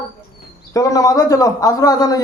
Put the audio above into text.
চলো নামাজো চলো, আসরর আজান।